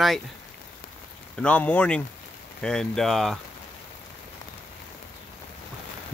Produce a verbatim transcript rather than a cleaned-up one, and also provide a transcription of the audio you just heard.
Night and all morning, and uh,